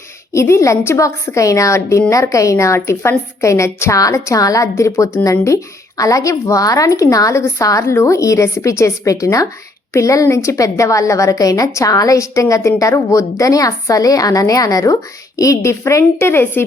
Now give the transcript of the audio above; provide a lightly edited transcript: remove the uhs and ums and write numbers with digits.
ఇది లంచ్ బాక్స్కైనా, డిన్నర్కైనా, టిఫిన్స్కైనా చాలా చాలా అద్దరిపోతుందండి. అలాగే వారానికి 4 సార్లు ఈ రెసిపీ చేసి పెట్టిన పిల్లల నుంచి పెద్దవాళ్ళ వరకైనా చాలా ఇష్టంగా తింటారు. వద్దని అస్సలే అననే అనరు. ఈ డిఫరెంట్ రెసిపీ.